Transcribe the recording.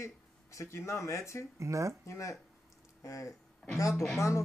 Ξεκινάμε έτσι. Ναι. Είναι κάτω πάνω.